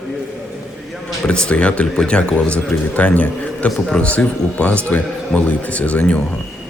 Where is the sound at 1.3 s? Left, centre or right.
Centre.